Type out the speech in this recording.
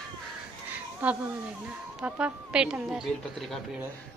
पापा को देखना, पापा पेट अंदर। बेलपत्री का पेड़ है।